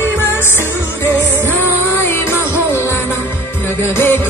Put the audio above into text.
Ma sude. Sai ma holan na gabe.